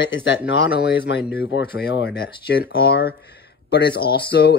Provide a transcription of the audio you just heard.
Is that not only is my new Vartorella a next gen R, but it's also